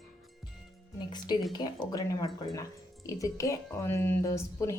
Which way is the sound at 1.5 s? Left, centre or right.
Centre.